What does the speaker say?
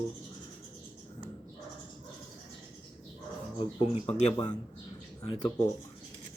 Huwag pong ipagyabang. Ano ito po?